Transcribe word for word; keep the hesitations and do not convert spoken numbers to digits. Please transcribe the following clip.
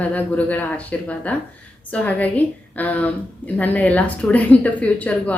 ಗುರುಗಳ ಆಶೀರ್ವಾದ. ಸೊ ಹಾಗಾಗಿ ಆ, ನನ್ನ ಎಲ್ಲ ಸ್ಟೂಡೆಂಟ್ ಫ್ಯೂಚರ್ಗೂ.